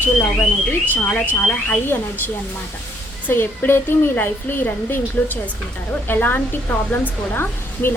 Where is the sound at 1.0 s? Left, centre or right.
Left.